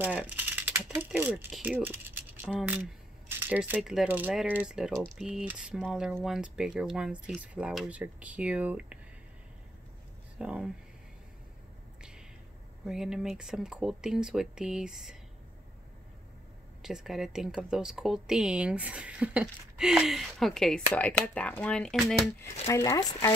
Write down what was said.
But I thought they were cute. There's like little letters, little beads, smaller ones, bigger ones. These flowers are cute. So we're gonna make some cool things with these. Just gotta think of those cool things. Okay, so I got that one. And then my last